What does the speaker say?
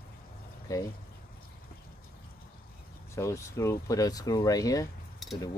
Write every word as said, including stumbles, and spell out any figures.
Okay. So screw, put a screw right here to the wood.